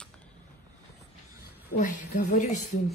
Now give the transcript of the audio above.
Ой, говорю, слюнки.